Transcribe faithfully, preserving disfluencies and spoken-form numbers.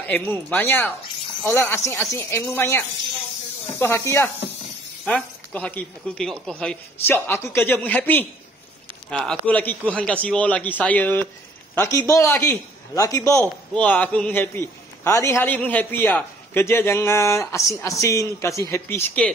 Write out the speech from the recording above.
Ilmu banyak. Orang asing-asing ilmu banyak. Kau haki lah. Ha? Kau haki. Aku tengok kau haki. Syok, aku kerja pun happy. Ha, aku lagi kurang kasih wall lagi saya. Lagi ball lagi. Lagi ball. Wah, aku pun happy. Hari-hari pun happy ah. Kerja jangan asing-asing, kasih happy sikit.